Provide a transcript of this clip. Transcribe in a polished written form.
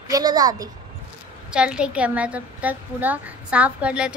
ये लो दादी। चल ठीक है, मैं तब तक पूरा साफ कर लेती।